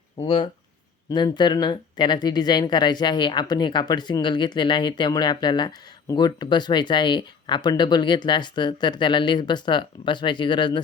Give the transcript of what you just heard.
व नंतरनं त्याला ती डिझाईन करायची आहे. आपण हे कापड सिंगल घेतलेलं आहे, त्यामुळे आपल्याला गोट बसवायचा आहे. आपण डबल घेतलं असतं तर त्याला लेस बसवायची गरज नसते.